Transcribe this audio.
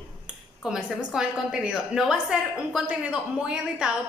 Comencemos con el contenido. No va a ser un contenido muy editado.